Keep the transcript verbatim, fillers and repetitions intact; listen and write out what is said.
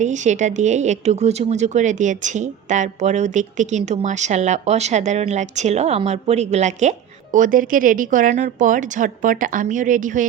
সেটা দিয়েই একটু ঘুচুমুচু করে দিয়েছি। তারপরেও দেখতে কিন্তু মাশাআল্লাহ অসাধারণ লাগছিল আমার পরিগুলাকে। ওদেরকে রেডি করানোর পর ঝটপট আমিও রেডি হয়ে।